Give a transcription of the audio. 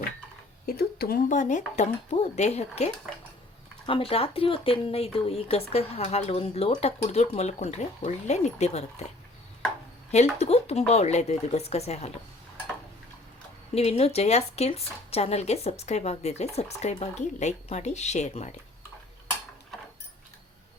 ಇದು ತುಂಬಾ ತಂಪು ದೇಹಕ್ಕೆ. ಆಮೇಲೆ ರಾತ್ರಿ ಹೊತ್ತೇನ ಇದು ಈ ಗಸಗಸೆ ಹಾಲು ಒಂದು ಲೋಟ ಕುಡಿದ್ಬಿಟ್ಟು ಮಲ್ಕೊಂಡ್ರೆ ಒಳ್ಳೆ ನಿದ್ದೆ ಬರುತ್ತೆ. ಹೆಲ್ತ್ಗೂ ತುಂಬ ಒಳ್ಳೆಯದು ಇದು ಗಸಗಸೆ ಹಾಲು. ನೀವಿನ್ನೂ ಜಯಾ ಸ್ಕಿಲ್ಸ್ ಚಾನಲ್ಗೆ ಸಬ್ಸ್ಕ್ರೈಬ್ ಆಗದಿದ್ದರೆ ಸಬ್ಸ್ಕ್ರೈಬ್ ಆಗಿ, ಲೈಕ್ ಮಾಡಿ, ಶೇರ್ ಮಾಡಿ.